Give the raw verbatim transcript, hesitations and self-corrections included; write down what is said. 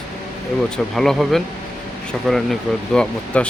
এবছর ভালো হবেন। সকলের নিকট দোয়া প্রত্যাশা।